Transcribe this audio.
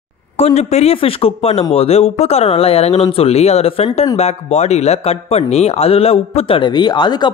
கொஞ்சம் பெரிய fish cook பண்ணும்போது உப்பு காரம் நல்லா இறங்கணும்னு சொல்லி அதோட front and back பாடியில் கட் பண்ணி அதில் உப்பு தடவி அதுக்கப்புறம்.